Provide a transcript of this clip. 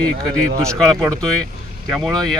कधी दुष्काळ पडतोय, त्यामुळं या.